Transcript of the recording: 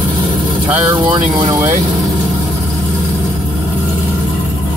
Tire warning went away.